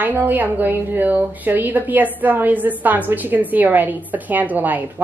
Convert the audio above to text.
Finally, I'm going to show you the pièce de résistance, which you can see already. It's the candlelight.